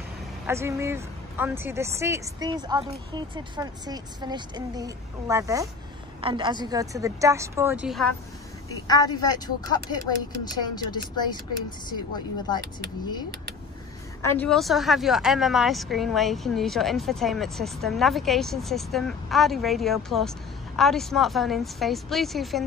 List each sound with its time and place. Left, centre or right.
0.5 s speech: centre
8.8 s a woman's voice: centre
14.2 s speech: centre